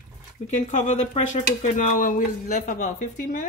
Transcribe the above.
We can cover the pressure cooker now, and we left about 15 minutes.